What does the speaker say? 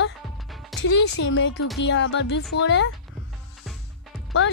3 same है क्योंकि यहाँ पर भी 4 है और।